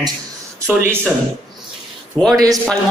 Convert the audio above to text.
So listen, what is pulmonary?